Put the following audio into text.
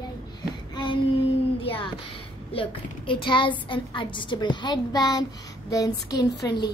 And yeah, look, it has an adjustable headband, then skin friendly.